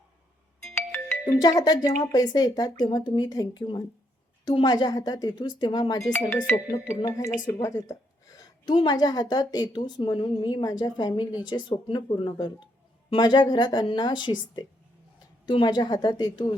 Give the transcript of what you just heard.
तुमच्या हातात जेव्हा पैसे येतात तेव्हा तुम्ही thank you म्हणा. तू माझ्या हातात येतोस तेव्हा माझे सर्व स्वप्न पूर्ण व्हायला सुरुवात होतात. तू माझ्या हातात येतोस म्हणून मी माझ्या फॅमिलीचे स्वप्न पूर्ण करतो. माझ्या घरात अन्न शिजते. तू माझ्या हातात येतोस.